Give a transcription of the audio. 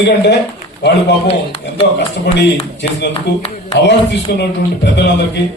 ఎందుకంటే వాళ్ళు పాపం ఎంతో కష్టపడి చేసినందుకు అవార్డు తీసుకున్నటువంటి పెద్దలందరికీ.